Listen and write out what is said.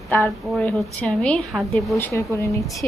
তারপরে হচ্ছে আমি হাত দিয়ে পরিষ্কার করে নিচ্ছি।